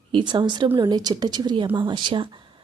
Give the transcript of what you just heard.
ఈ సంవత్సరంలోనే చిట్ట చివరి అమావాస్య.